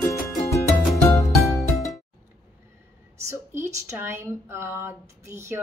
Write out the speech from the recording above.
So each time we hear